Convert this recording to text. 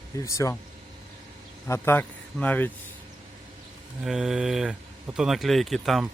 І все. А так навіть ото наклейки там.